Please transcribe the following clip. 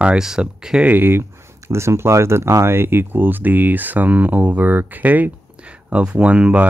I sub k, this implies that I equals the sum over k of 1 by